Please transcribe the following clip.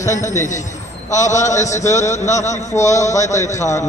Schändlich, aber es wird nach wie vor weitergetragen.